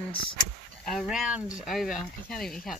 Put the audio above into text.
Around over, you can't.